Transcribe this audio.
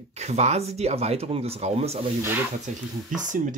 Quasi die Erweiterung des Raumes, aber hier wurde tatsächlich ein bisschen mit